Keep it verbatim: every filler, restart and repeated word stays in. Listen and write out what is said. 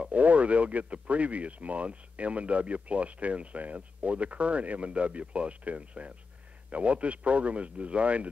Or they'll get the previous month's M and W plus ten cents or the current M and W plus ten cents. Now, what this program is designed to